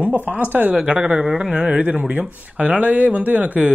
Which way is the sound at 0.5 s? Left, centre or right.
Right.